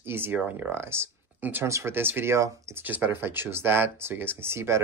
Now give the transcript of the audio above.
easier on your eyes. In terms for this video, it's just better if I choose that so you guys can see better.